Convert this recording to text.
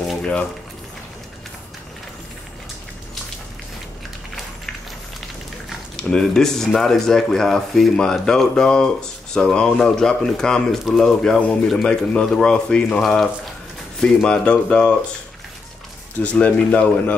them, y'all. And then this is not exactly how I feed my adult dogs. So I don't know, drop in the comments below if y'all want me to make another raw feed on how I feed my adult dogs. Just let me know, and